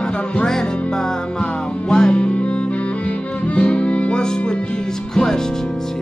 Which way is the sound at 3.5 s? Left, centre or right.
Left.